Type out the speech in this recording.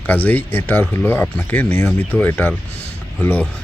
কাজেই এটার হলো আপনাকে নিয়মিত এটার হলো।